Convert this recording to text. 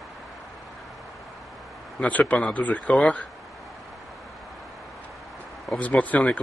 Naczepa na dużych kołach o wzmocnionej